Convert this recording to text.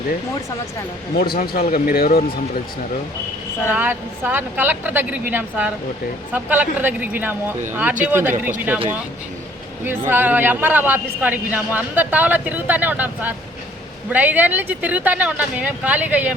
3 సంవత్సరాలు. 3 సంవత్సరాలుగా మీరు ఎవరెవరిని సంప్రదించినారు? Sir, sir collector దగ్గరికి వినాం సార్. ఒకటి. సబ్ కలెక్టర్ దగ్గరికి వినాము, ఆర్డీఓ దగ్గరికి వినాము, ఎంఆర్ఆర్ ఆఫీస్ కాడికి వినాము. అందరి తావలా తిరుగుతానే ఉన్నాం సార్. ఇప్పుడు 5 ఏళ్ళ నుంచి తిరుగుతానే ఉన్నాం. మేమేం ఖాళీగా ఏం.